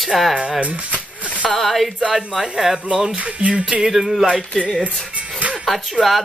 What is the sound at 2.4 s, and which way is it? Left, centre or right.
Speech, centre.